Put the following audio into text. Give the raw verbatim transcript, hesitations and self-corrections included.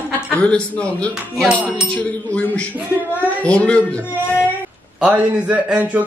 Öylesine aldı. Açtı bir içeri girdi, uyumuş. Horluyor bir de. Ailenize en çok